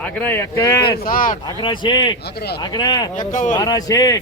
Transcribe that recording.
11 51, 1100, 11 1200.